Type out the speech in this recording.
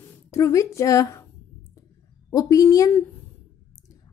Through which opinion.